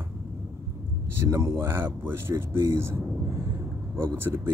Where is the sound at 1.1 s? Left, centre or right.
Right.